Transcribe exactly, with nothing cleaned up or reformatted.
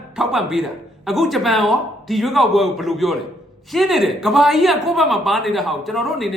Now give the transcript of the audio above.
ထောက်ပံ့ပေးတာ။အခုဂျပန်ရောဒီရွေးကောက်ပွဲကိုဘယ်လိုပြောလဲရှင်းနေတယ်ကမ္ဘာကြီးကကိုယ့်ဘက်မှာပါနေတဲ့ဟာကိုကျွန်တော်တို့အနေနဲ့။